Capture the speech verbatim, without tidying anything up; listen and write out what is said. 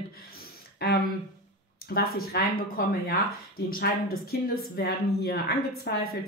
Ähm, was ich reinbekomme, ja, die Entscheidung des Kindes werden hier angezweifelt.